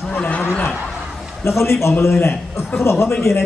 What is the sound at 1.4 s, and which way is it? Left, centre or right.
Speech, left.